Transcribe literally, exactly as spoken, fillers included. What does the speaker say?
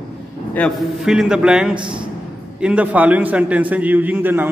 F, fill in the blanks in the following sentences using the noun.